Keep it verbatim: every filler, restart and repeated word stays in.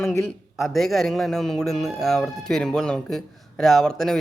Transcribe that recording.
ആണെങ്കിൽ അതേ കാര്യങ്ങൾ തന്നെ ഒന്നും കൂടി ഒന്ന് ആവർത്തിച്ച് വരുമ്പോൾ നമുക്ക് ഒരു ആവർത്തന.